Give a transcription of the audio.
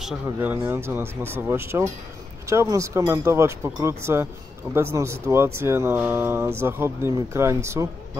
Wszechogarniającą nas masowością, chciałbym skomentować pokrótce obecną sytuację na zachodnim krańcu.